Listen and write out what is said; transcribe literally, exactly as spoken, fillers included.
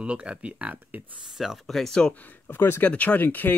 Look at the app itself. Okay, so of course we got the charging case.